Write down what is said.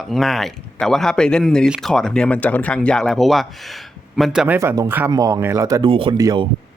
ง่าย แต่ว่าถ้าไปเล่นใน Discord แบบนี้มันจะค่อนข้างยากแล้ว เพราะว่า มันจะไม่ให้ฝั่งตรงข้ามมองไง เราจะดูคนเดียว